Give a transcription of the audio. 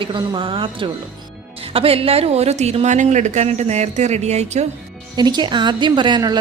മാത്രമേ ഉള്ളൂ. അപ്പോൾ എല്ലാവരും ഓരോ തീരുമാനങ്ങൾ എടുക്കാനായിട്ട് നേരത്തെ റെഡിയായിക്കോ. എനിക്ക് ആദ്യം പറയാനുള്ളത്.